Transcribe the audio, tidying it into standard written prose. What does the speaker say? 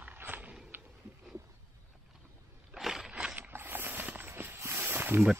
เบิด